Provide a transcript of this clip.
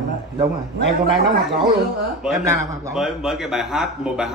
Đúng rồi, em còn đang đóng hộp gỗ luôn. Em đang làm hộp gỗ. Với cái bài hát, một bài.